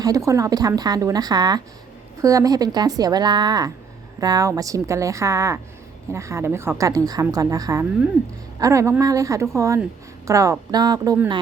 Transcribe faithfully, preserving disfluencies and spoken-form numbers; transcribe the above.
ให้ทุกคนลองไปทำทานดูนะคะ เพื่อไม่ให้เป็นการเสียเวลา เรามาชิมกันเลยค่ะนี่นะคะ เดี๋ยวไม่ขอกัดหนึ่งคำก่อนนะคะ อร่อยมากๆเลยค่ะทุกคน กรอบนอกนุ่มใน